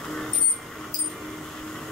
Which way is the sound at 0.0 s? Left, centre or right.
Centre.